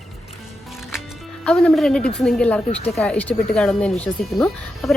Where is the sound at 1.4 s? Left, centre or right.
Centre.